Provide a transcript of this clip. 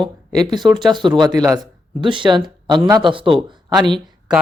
एपिसोडच्या सुरुवातीलाच दुष्यंत अंगणात असतो आणि.